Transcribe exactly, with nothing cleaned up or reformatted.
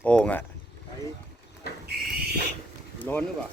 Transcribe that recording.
โอ่งอ่ะ ร้อนหรือเปล่า?